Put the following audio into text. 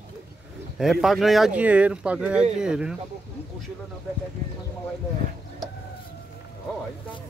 É pra ganhar dinheiro, pra ganhar dinheiro, viu? Não cochila não, bebe dinheiro, o animal vai levar. Ó, aí tá.